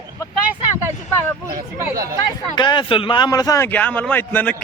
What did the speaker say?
मग काय सांगायचं बाबा, बोलूच पाहिजे. काय सांगायचं? काय असेल मग आम्हाला सांगा की, आम्हाला माहित नाही नक्की.